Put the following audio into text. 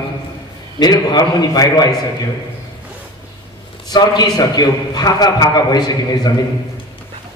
मेरो घरमुनि बाहिर आइसक्यो, सर्किसक्यो, फाका फाका भइसक्यो मेरो जमिन।